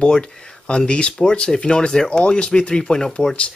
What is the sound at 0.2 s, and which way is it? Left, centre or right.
Speech, left.